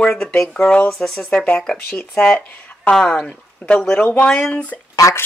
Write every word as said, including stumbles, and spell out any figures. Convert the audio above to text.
For the big girls, this is their backup sheet set. Um, the little ones actually